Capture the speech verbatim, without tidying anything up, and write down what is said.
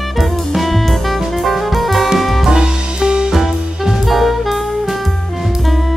(no speech)